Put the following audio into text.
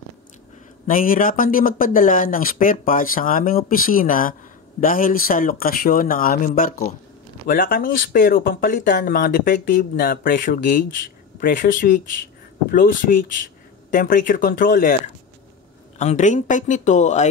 Nahihirapan din magpadala ng spare parts ang aming opisina dahil sa lokasyon ng aming barko. Wala kaming spare upang palitan ng mga defective na pressure gauge, pressure switch, flow switch, temperature controller. Ang drain pipe nito ay